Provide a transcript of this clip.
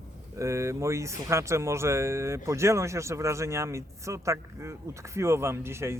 Moi słuchacze może podzielą się jeszcze wrażeniami, co tak utkwiło Wam dzisiaj.